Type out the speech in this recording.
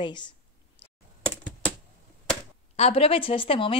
Veis. Aprovecho este momento.